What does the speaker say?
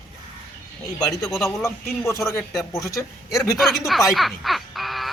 এই বাড়িতে কথা বললাম, 3 বছর আগে ট্যাপ বসেছে, এর ভিতরে কিন্তু পাইপ নেই।